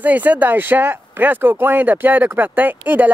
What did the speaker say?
C'est ici dans le champ, presque au coin de Pierre de Coubertin et de la